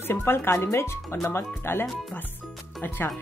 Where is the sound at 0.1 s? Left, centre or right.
Left.